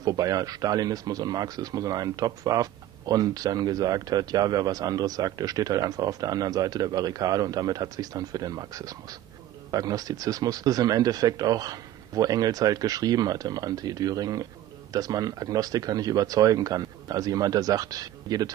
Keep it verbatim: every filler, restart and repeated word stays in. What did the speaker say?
Wobei er Stalinismus und Marxismus in einen Topf warf und dann gesagt hat, ja, wer was anderes sagt, der steht halt einfach auf der anderen Seite der Barrikade und damit hat sich's dann für den Marxismus. Agnostizismus ist im Endeffekt auch, wo Engels halt geschrieben hat im Anti-Dühring, dass man Agnostiker nicht überzeugen kann. Also jemand, der sagt, jede